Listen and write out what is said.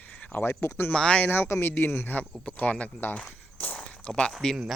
เอาไว้ปลูกต้นไม้นะครับ ก็มีดินครับ อุปกรณ์ต่างๆกระบะดินนะ